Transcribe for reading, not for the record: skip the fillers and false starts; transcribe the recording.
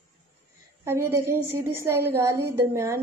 अब ये देखें सीधी सिलाई लगा ली, दरमियान।